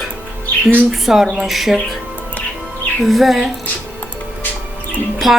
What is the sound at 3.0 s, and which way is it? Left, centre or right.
Speech, centre.